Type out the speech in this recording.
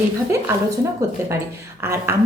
এইভাবে আলোচনা করতে পারি। আর আমি